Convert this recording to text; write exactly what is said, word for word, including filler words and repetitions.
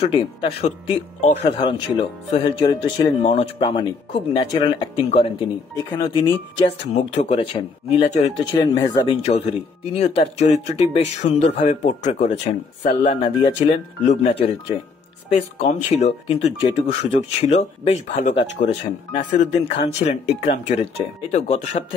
তা সত্যি অসাধারণ ছিল। সোহেল চরিত্রে ছিলেন মনোজ প্রামাণিক, খুব ন্যাচারাল অ্যাক্টিং করেন তিনি, এখানেও তিনি জাস্ট মুগ্ধ করেছেন। নীলা চরিত্রে ছিলেন মেহজাবিন চৌধুরী, তিনিও তার চরিত্রটি বেশ সুন্দরভাবে পোর্ট্রে করেছেন। সাল্লা নাদিয়া ছিলেন লুবনা চরিত্রে, স্পেস কম ছিল কিন্তু যেটুকু সুযোগ ছিল বেশ ভালো কাজ করেছেন। নাসিরুদ্দিন খান ছিলেন ইকরাম চরিত্রে। এই তো গত সপ্তাহে।